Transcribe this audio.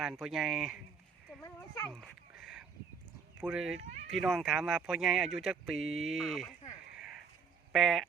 านพ่อใหญ่ แต่มันไม่ใช่ ผู้ใดพี่น้องถามว่าพ่อใหญ่อายุจักปี แปะ